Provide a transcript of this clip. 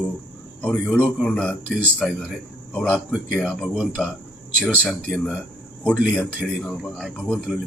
ಅವರು ಇಹಲೋಕವನ್ನು ತ್ಯಜಿಸ್ತಾ ಇದ್ದಾರೆ. ಅವರ ಆತ್ಮಕ್ಕೆ ಆ ಭಗವಂತ ಚಿರಶಾಂತಿಯನ್ನು ಕೊಡಲಿ ಅಂತ ಹೇಳಿ ನಾವು ಆ ಭಗವಂತನಲ್ಲಿ.